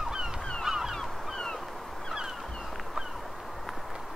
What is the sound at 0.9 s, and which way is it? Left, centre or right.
Honk, centre.